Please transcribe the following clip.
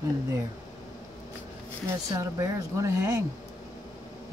And there. That's how the bear is going to hang.